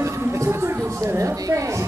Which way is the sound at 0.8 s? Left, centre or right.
Right.